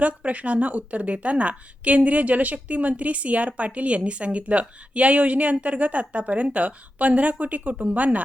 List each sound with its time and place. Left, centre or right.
0.0 s speech: right